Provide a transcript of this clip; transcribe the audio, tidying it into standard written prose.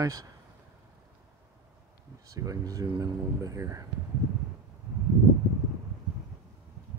Guys. Let me see if I can zoom in a little bit here.